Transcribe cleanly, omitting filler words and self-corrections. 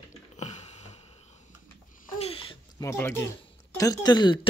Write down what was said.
Mau apa lagi? Turtle.